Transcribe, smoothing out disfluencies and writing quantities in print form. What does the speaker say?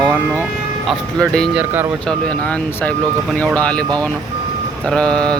भावांनो, असलं डेंजर कारवाई चालू आहे ना आणि साहेब लोक पण एवढं आले भावांनो. तर.